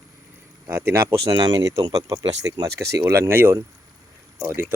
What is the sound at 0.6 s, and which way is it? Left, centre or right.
Speech, right.